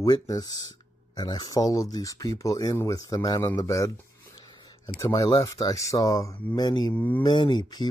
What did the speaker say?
Witness, and I followed these people in with the man on the bed. And to my left, I saw many, many people.